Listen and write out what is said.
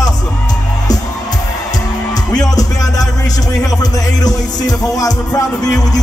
Awesome. We are the band Iration. We hail from the 808 scene of Hawaii. We're proud to be here with you.